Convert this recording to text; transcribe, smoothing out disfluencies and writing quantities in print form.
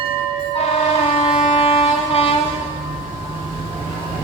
(no speech)